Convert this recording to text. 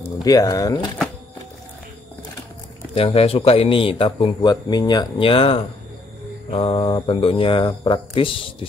Kemudian yang saya suka ini tabung buat minyaknya, bentuknya praktis. Di